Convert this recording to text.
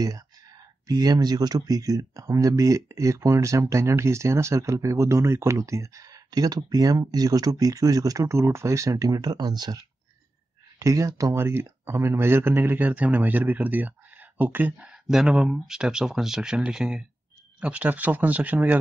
है। PM is equal to PQ। हम जब भी एक पॉइंट से हम टेंजेंट खींचते हैं ना सर्कल पे, वो दोनों इक्वल होती हैं, ठीक है। तो PM is equal to PQ is equal to 2√5 centimetre answer, ठीक है। तो हमें मेजर करने के लिए कह रहे थे, हमने मेजर भी कर दिया, ओके। Then अब हम steps of construction लिखेंगे। अब steps of construction में क्या